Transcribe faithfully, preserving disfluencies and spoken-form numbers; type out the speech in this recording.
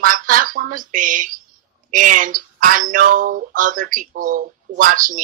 My platform is big, and I know other people who watch me.